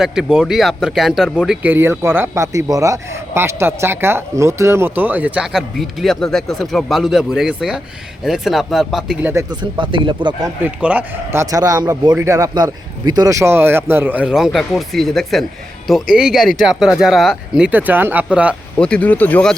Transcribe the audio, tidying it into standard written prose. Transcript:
একটি বডি, আপনার Canter body, কেরিয়াল করা, পাতি ভরা, পাঁচটা চাকা নতুনের মতো। এই যে চাকার বিটগুলি আপনারা দেখতেছেন সব বালু দিয়ে ভরে গেছে গা। এই দেখছেন আপনার পাতিগুলা দেখতেছেন, পাতিগুলা পুরো কমপ্লিট করা। তাছাড়া আমরা বডিটার আপনার ভিতরে সহ আপনার রংটা করছি, এই যে দেখছেন। তো এই গাড়িটা আপনারা যারা নিতে চান আপনারা অতি দ্রুত যোগাযোগ।